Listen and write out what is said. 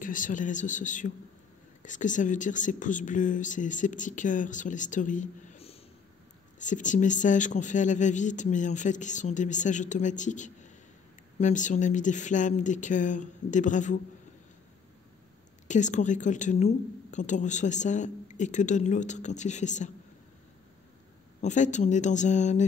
Que sur les réseaux sociaux. Qu'est-ce que ça veut dire ces pouces bleus, ces petits cœurs sur les stories, ces petits messages qu'on fait à la va-vite, mais en fait qui sont des messages automatiques, même si on a mis des flammes, des cœurs, des bravos. Qu'est-ce qu'on récolte nous quand on reçoit ça et que donne l'autre quand il fait ça? En fait, on est dans un